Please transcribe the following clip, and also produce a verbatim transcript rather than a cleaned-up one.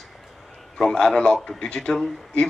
From analog to digital,